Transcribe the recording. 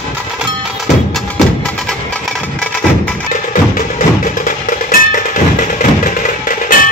(no speech)